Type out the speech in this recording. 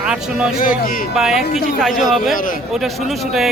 800-900 বা 1 কেজি সাইজও হবে, ওটা 1600 টাকা।